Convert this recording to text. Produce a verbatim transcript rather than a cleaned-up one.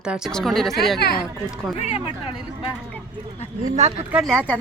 ಮಾತಾಡ್ಸ್ಕೊಂಡಿರ ಸರಿಯಾಗಿ. ಕೂತ್ಕೊಂಡು. ಕುತ್ಕೊಂಡ್ಲೆ.